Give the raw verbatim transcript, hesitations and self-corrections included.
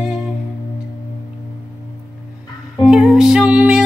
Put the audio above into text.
You show me.